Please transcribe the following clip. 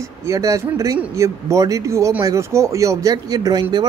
ये attachment ring, ये body tube of microscope, ये ऑब्जेक्ट, ये ड्राइंग पेपर।